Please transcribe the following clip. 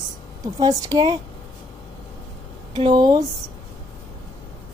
तो फर्स्ट क्या है? क्लोज।